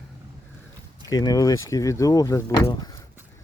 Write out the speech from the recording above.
Такий невеличкий відеоогляд буде.